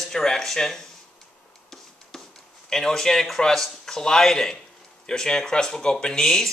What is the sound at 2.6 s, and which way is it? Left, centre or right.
Speech, centre.